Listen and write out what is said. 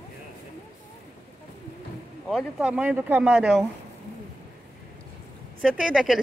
Olha o tamanho do camarão. Você tem daquele